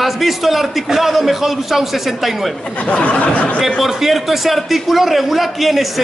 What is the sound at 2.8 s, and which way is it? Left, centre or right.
Speech, left.